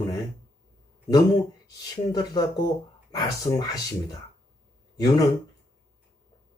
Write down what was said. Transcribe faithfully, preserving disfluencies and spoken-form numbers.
너무 힘들다고 말씀하십니다. 이유는